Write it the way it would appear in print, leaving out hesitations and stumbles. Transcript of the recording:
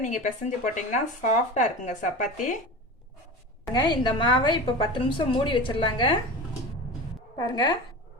நீங்கள் பிசைஞ்சு போட்டிங்கன்னா சாஃப்டாக இருக்குங்க சப்பாத்தி. இந்த மாவை இப்போ 10 நிமிஷம் மூடி வச்சிடலாங்க. பாருங்கள்.